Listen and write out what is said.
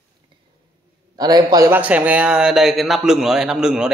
Ở đây em quay cho bác xem cái đây, cái nắp lưng nó này, nắp lưng nó.